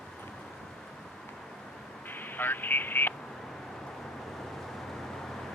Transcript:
RTC.